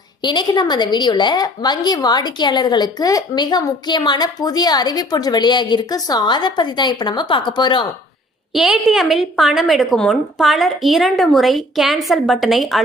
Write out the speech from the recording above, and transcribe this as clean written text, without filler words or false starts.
இன்னைக்கு நம்ம இந்த வீடியோல வங்கி வாடிக்கையாளர்களுக்கு மிக முக்கியமான புதிய அறிவிப்பு ஒன்று வெளியாகி இருக்கு. ஸோ அதை பத்தி தான் இப்போ நம்ம பார்க்க போறோம். ஏடிஎம்மில் பணம் எடுக்கும் முன் பலர் இரண்டு முறை கேன்சல் பட்டனை.